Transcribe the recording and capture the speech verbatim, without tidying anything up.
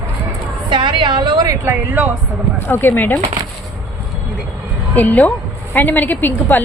Sari all over ఇట్లా yellow వస్తుంది madam. Okay madam. ఇది. ఎల్లో అండ్ మనకి పింక్ పళ్ళు.